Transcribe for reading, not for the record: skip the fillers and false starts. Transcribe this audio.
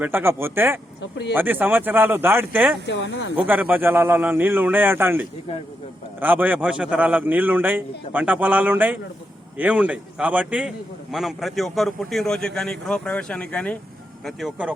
పెట్టకపోతే 10 సంవత్సరాలు దాటితే భూగర్భ జలాలలో నీళ్లు ఉండయట అండి. రాబోయే భవిష్యత్ తరాలకు నీళ్లు ఉండయి, పంట పొలాలు ఉండయి, ఏముండయి. కాబట్టి మనం ప్రతి ఒక్కరు పుట్టినరోజుకి కానీ గృహప్రవేశానికి కానీ ప్రతి ఒక్కరు.